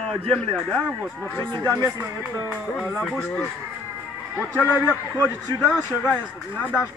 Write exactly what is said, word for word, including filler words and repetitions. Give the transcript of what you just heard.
Земля, да, вот, вообще нельзя местно это ловушки. Вот человек ходит сюда, шагает, надо.